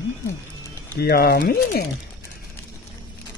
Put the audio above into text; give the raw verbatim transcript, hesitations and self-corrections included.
Yummy!